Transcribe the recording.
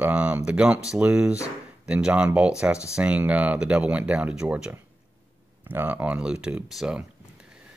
the Gumps lose, then John Bolts has to sing "The Devil Went Down to Georgia" on LuTube. So.